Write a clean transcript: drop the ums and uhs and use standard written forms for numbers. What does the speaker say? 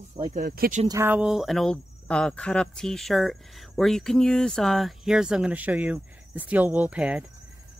Like a kitchen towel, an old cut up t-shirt, or you can use, I'm going to show you the steel wool pad.